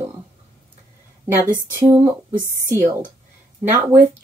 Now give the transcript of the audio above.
Now, this tomb was sealed, not with